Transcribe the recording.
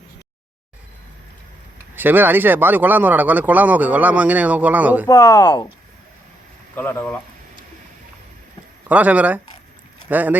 ഷമീർ, അനീഷേ, ബാലു കൊള്ളാന്ന് പറയടാ. കൊള്ളാൻ നോക്ക്, കൊള്ളാമോ? എങ്ങനെ നോക്ക്, കൊള്ളാൻ നോക്ക്. കൊള്ളാം കൊള്ളാം. കൊള്ളാം ഷമീറേ. എന്താ?